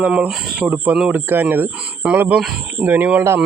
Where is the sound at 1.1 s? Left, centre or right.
Right.